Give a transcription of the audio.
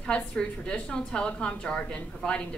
Cuts through traditional telecom jargon, providing